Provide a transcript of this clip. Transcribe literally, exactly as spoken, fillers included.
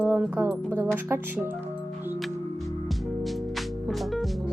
Головоломка буде важка чи ні? Отак.